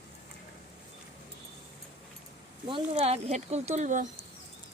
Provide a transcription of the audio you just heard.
বন্ধুরা, ঘেটকুল তুলবো।